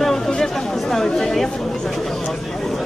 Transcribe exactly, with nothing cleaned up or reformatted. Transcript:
Туалет там поставиться, а я.